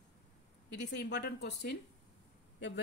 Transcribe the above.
It is an important question. A